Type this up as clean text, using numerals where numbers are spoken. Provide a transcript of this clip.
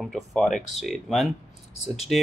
Welcome to Forex Trade One. So today